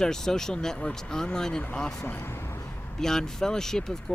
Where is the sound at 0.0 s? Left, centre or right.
Centre.